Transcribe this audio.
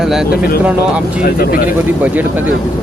तर मित्रांनो, आमची जी पिकनिक होती बजेटमध्ये होती.